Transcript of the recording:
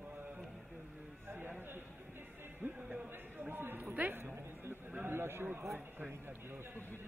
Oui. Montez.